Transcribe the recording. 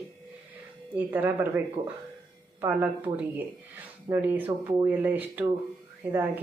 ಈ ಥರ ಬರಬೇಕು ಪಾಲಕ್ ಪೂರಿಗೆ. ನೋಡಿ, ಸೊಪ್ಪು ಎಲ್ಲ ಎಷ್ಟು ಇದಾಗಿ.